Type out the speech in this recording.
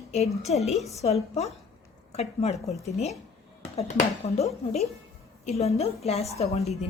ಎಡ್ಜಲ್ಲಿ ಸ್ವಲ್ಪ ಕಟ್ ಮಾಡ್ಕೊಳ್ತೀನಿ. ಕಟ್ ಮಾಡಿಕೊಂಡು ನೋಡಿ, ಇಲ್ಲೊಂದು ಗ್ಲಾಸ್ ತೊಗೊಂಡಿದ್ದೀನಿ.